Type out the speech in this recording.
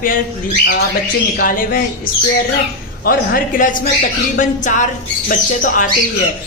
Pair बच्चे निकाले हुए हैं इस पेयर ने, और हर क्लच में तकरीबन 4 बच्चे तो आते ही है।